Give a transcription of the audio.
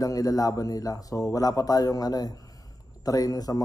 Ilalaban nila. So wala pa tayong training sa